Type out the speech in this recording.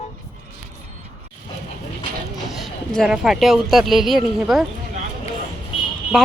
जरा फाट्या उतरलेली आणि हे बघ.